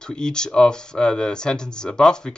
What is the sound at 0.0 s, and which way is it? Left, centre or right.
Speech, centre.